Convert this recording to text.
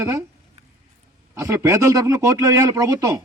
కదా. అసలు పేదల తరఫున కోర్టులో వేయాలి ప్రభుత్వం.